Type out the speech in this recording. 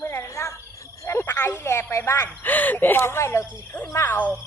มื้อนั้นรับเพื่อนตายแหละไปบ้านไปกองไว้แล้วสิขึ้นมาเอา